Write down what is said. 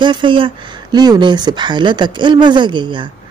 كافية ليناسب حالتك المزاجية.